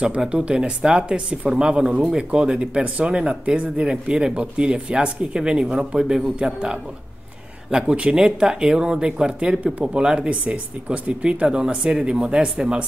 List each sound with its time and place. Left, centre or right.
0.0 s speech: centre